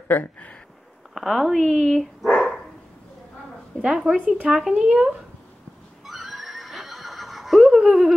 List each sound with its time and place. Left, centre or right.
0.1 s speech: left
1.1 s speech: centre
3.8 s speech: centre
6.0 s neigh: centre